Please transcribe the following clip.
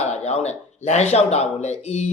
တာကြောင့်တဲ့လမ်းလျှောက်တာကိုလည်းအီ။